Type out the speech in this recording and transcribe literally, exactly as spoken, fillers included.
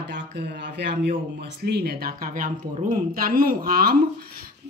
Dacă aveam eu măsline, dacă aveam porumb, dar nu am.